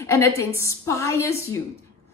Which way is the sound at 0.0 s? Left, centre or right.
Centre.